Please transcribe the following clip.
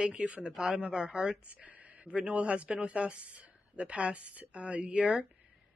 Thank you from the bottom of our hearts. Renewal has been with us the past year.